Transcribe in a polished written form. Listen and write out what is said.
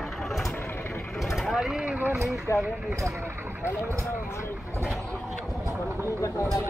गाड़ी वो नहीं।